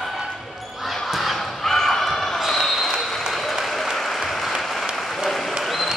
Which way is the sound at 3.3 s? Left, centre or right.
Centre.